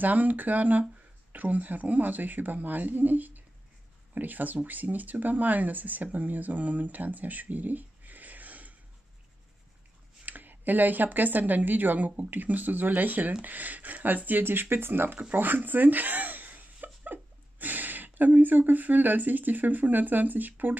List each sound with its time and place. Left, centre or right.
0.0 s speech: right
10.2 s speech: right